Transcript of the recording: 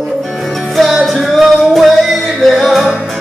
Find your own way now.